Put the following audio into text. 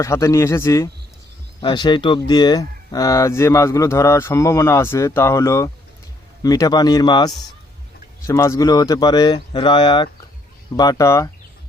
সাথে নিয়ে এসেছি। সেই টোপ দিয়ে যে মাছগুলো ধরার সম্ভাবনা আছে তা হলো মিঠা পানির মাছ। সে মাছগুলো হতে পারে রায়াক, বাটা।